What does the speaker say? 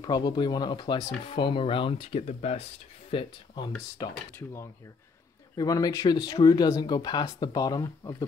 Probably want to apply some foam around to get the best fit on the stock. Too long here. We want to make sure the screw doesn't go past the bottom of the